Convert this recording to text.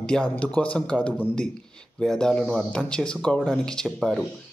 విద్య అందుకోసం కాదు ఉంది. వేదాలను అర్థం చేసుకోవడానికి చెప్పారు.